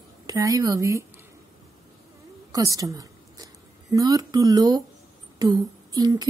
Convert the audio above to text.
Drive away customer, nor too low to.